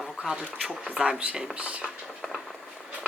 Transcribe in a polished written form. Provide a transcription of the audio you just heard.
Avokado çok güzel bir şeymiş.